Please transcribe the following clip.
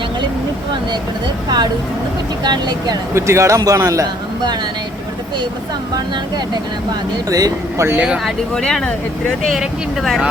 ഞങ്ങൾ ഇന്നിപ്പോ വന്നേക്കണത് കാടൂന്ന് കുറ്റിക്കാടിലേക്കാണ്. കുറ്റിക്കാട് അമ്പ് കാണാനല്ലേ? അമ്പ് കാണാനായിട്ട്. ഇവിടുത്തെ ഫേമസ് അമ്പാണെന്നാണ് കേട്ടേക്കണത്. അപ്പൊ അത് അതെ, പള്ളിയൊക്കെ അടിപൊളിയാണ്. എത്രയോ തേരൊക്കെ ഉണ്ട്.